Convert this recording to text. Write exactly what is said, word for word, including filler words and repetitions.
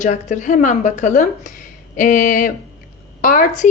Hemen bakalım. Ee, artı.